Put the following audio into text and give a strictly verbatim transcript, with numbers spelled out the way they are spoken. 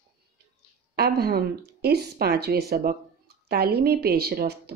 अब हम इस पाँचवें सबक तालीमी पेशरफ्त।